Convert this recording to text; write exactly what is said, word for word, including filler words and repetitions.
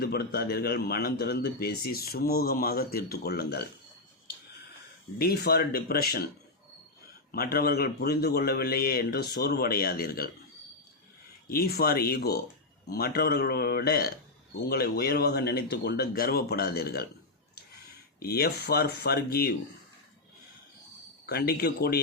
படுத்தாதீர்கள். மனம் திறந்து பேசி சுமூகமாக தீர்த்து கொள்ளுங்கள். D for depression. மற்றவர்கள் புரிந்து கொள்ளவில்லையே என்று சோர்வடையாதீர்கள். E for ego. மற்றவர்களை விட உங்களை உயர்வாக நினைத்து கொண்டு கர்வப்படாதீர்கள். F for forgive. கண்டிக்கக்கூடிய.